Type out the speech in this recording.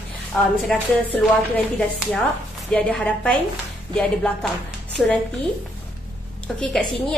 Misal kata seluar tu nanti dah siap, dia ada hadapan, dia ada belakang. So nanti, okey, kat sini.